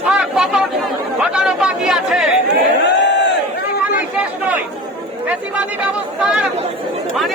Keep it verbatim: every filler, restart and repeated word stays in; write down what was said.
পতন ঘটানো বাকি আছে। এখানেই শেষ নয়। ফ্যাসিবাদী ব্যবস্থার মানে।